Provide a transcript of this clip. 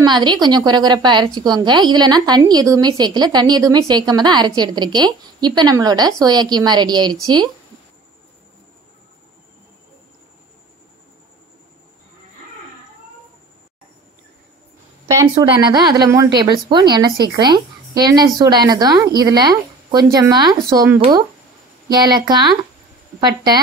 மாதிரி கொஞ்சம் குறைகுறைப்பாக அரைச்சிக்கோங்க. இதில் நான் தண்ணி எதுவுமே சேர்க்கல, தண்ணி எதுவுமே சேர்க்காம தான் அரைச்சி எடுத்திருக்கேன். இப்போ நம்மளோட சோயா கீமா ரெடி ஆயிடுச்சு. பேன் சூடானதும் அதில் 3 டேபிள் ஸ்பூன் எண்ணெய் சேர்க்குறேன். எண்ணெய் சூடானதும் இதில் கொஞ்சமாக சோம்பு, ஏலக்காய், பட்டை.